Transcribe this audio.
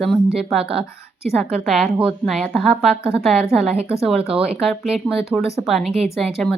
म्हणजे पाकाची साखर तयार होत नाही. आता हा पाक कसा तयार झाला हे कसं ओळखावं? एका प्लेटमध्ये थोडंसं पाणी घ्यायचं, याच्यामध्ये.